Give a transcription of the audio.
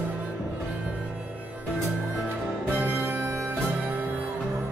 (no speech)